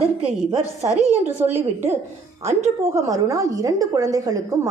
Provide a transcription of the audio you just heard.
அதற்கு இவர் சரி என்று சொல்லிவிட்டு அன்று போக மறுநாள் 2 குழந்தைகளுக்கும்.